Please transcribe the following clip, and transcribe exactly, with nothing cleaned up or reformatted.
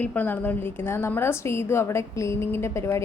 ഇപ്പോൾ നടന്നുകൊണ്ടിരിക്കുന്നത്. നമ്മുടെ ശ്രീതു അവിടെ ക്ലീനിങ്ങിന്റെ പരിപാടി.